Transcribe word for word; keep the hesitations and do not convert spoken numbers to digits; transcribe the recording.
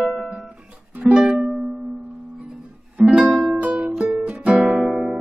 (no speech)